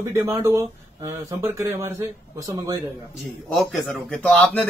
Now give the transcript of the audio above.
भी डिमांड हो वो संपर्क करें हमारे से, वो सब मंगवाया जाएगा। जी okay sir, okay. तो आपने।